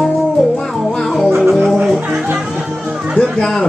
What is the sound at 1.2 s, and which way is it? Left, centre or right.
Music, centre.